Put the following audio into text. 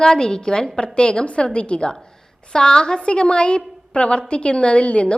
ാതിരിക്കുവാൻ പ്രത്യേകം ശ്രദ്ധിക്കുക. സാഹസികമായി പ്രവർത്തിക്കുന്നതിൽ നിന്നും.